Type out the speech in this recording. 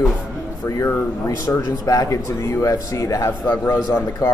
For your resurgence back into the UFC to have Thug Rose on the card.